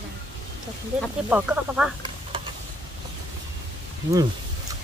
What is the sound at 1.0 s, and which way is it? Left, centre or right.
Speech, centre.